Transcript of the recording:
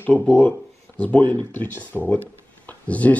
Что было сбой электричества. Вот здесь.